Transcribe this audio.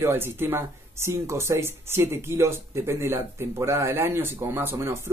Al sistema 5, 6, 7 kilos, depende de la temporada del año, si como más o menos fruta.